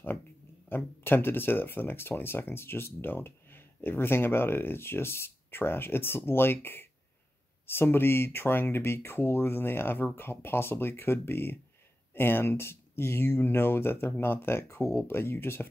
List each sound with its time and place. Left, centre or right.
0.7 s speech: left